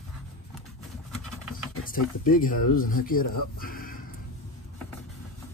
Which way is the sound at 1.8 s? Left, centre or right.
Left.